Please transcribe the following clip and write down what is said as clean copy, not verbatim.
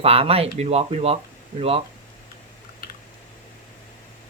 ขวาไม่วินวอล์กวินวอล์กวินวอล์ก